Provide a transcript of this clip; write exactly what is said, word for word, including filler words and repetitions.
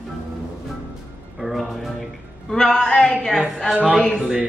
Raw egg. Raw egg, yes, With at least.